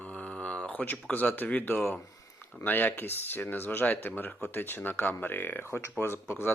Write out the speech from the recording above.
Хочу показати відео на якість, не зважайте, мерехкотить на камері. Хочу показати.